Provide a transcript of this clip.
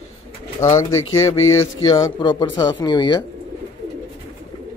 आँख देखिए, अभी ये इसकी आँख प्रॉपर साफ नहीं हुई है।